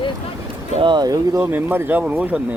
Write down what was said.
자, 여기도 몇 마리 잡아 놓으셨네요.